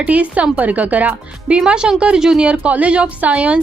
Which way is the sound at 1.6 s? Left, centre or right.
Centre.